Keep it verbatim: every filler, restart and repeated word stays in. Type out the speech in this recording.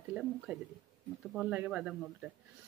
ଥିଲା, ମୁଁ ଖାଇଦେଲି। ମୋତେ ଭଲ ଲାଗେ ବାଦାମ ଲଡ଼ୁଟା।